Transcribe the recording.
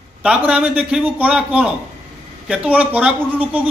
ତାପରେ ଆମେ ଦେଖେଇବୁ କଳା କ'ଣ, କେତେବେଳେ କୋରାପୁଟ ଲୋକକୁ।